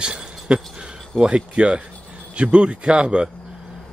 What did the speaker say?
Like Jabuticaba.